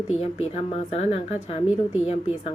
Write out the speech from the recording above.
Dutiyampi dhammaṃ saraṇaṃ gacchāmi. Dutiyampi